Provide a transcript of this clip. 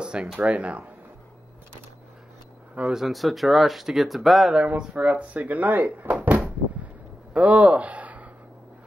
Things right now. I was in such a rush to get to bed, I almost forgot to say goodnight. Oh.